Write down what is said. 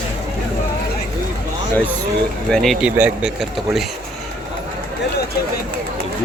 Guys, vanity bag ಬೇಕಾದ್ರೆ ತಗೊಳ್ಳಿ.